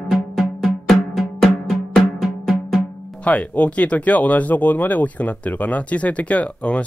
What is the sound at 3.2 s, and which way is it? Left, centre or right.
Speech, left.